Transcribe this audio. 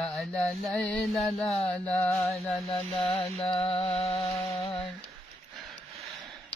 لا لا لا لا لا لا لا لا.